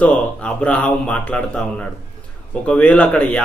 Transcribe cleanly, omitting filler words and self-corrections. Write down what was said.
Abraham మాట్లాడుతూ ఉన్నాడు. ఒకవేళ అక్కడ